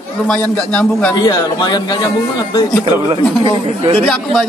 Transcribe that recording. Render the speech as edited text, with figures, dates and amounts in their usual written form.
Lumayan nggak nyambung kan? Iya, lumayan nggak nyambung banget. Betul. Jadi aku banyak.